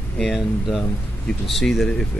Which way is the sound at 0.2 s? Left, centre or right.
Centre.